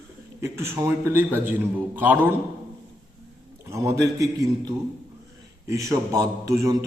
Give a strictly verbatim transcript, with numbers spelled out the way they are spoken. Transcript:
একটু সময় পেলেই বাজিয়ে নেব, কারণ আমাদেরকে কিন্তু এইসব বাদ্যযন্ত্র।